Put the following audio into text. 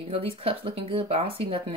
Even though these cups looking good, but I don't see nothing.